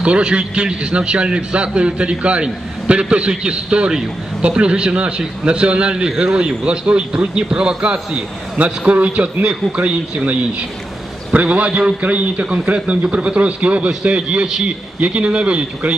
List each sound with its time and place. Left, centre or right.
0.0 s a man's voice: right
15.0 s a man's voice: right